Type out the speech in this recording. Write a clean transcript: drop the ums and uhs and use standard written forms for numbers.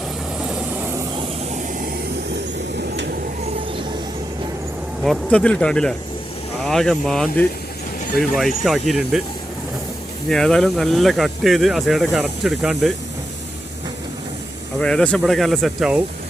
മൊത്തത്തിൽ ഇട്ടാണ്ടില്ലേ, ആകെ മാന്തി ഒരു വൈക്കാക്കിയിട്ടുണ്ട്. ഇനി ഏതായാലും നല്ല കട്ട് ചെയ്ത് ആ സൈഡൊക്കെ അറച്ചെടുക്കാണ്ട്. അപ്പോൾ ഏകദേശം ഇവിടെ നല്ല സെറ്റാവും.